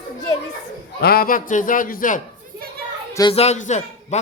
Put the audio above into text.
Ceviz. Ha bak, ceza güzel. Ceza güzel. Bak.